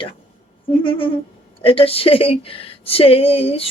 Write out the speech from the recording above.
এটা সেই সেই।